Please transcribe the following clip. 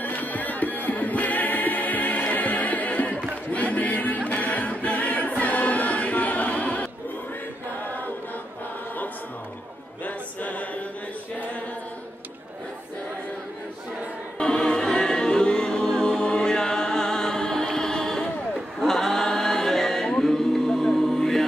Mocno. Weselmy się. Alleluja. Alleluja.